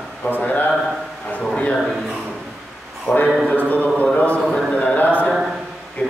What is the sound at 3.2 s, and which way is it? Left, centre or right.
Speech, centre.